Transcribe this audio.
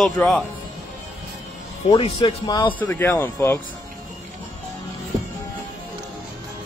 Drive. 46 miles to the gallon, folks.